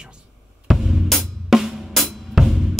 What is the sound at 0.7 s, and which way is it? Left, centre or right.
Drum kit, centre.